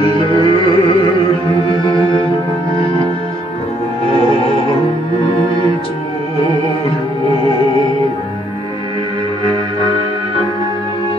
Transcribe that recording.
내리는 가을 저녁에.